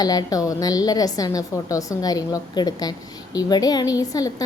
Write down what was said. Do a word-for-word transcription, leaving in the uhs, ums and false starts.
കേട്ടോ. നല്ല രസമാണ് ഫോട്ടോസും കാര്യങ്ങളൊക്കെ എടുക്കാൻ. ഇവിടെയാണ് ഈ സ്ഥലത്താണ്.